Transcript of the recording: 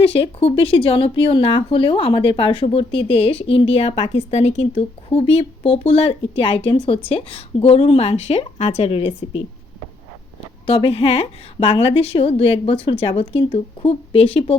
দেশে খুব বেশি জনপ্রিয় না হলেও আমাদের পার্শ্ববর্তী দেশ ইন্ডিয়া, পাকিস্তানে কিন্তু খুবই পপুলার একটি আইটেমস হচ্ছে গরুর মাংসের আচারের রেসিপি। তবে হ্যাঁ, বাংলাদেশেও 2-1 বছর যাবৎ কিন্তু খুব বেশি।